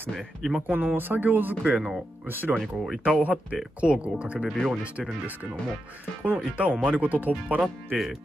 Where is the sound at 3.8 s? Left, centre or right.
Centre.